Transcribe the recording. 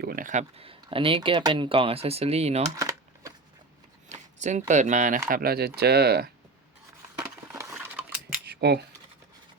อยู่นะครับ อันนี้ก็เป็นกล่อง accessory เนาะ ซึ่งเปิดมานะครับเราจะเจอ โอ้